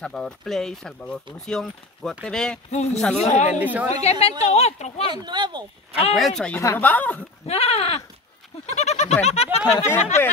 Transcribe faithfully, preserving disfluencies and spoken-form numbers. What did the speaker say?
Salvador Play, Salvador Función, Go T V. Saludos y bendiciones. Oye, inventó otro, Juan. Es nuevo. Ah, pues, ahí no nos vamos. Bueno, sí, pues.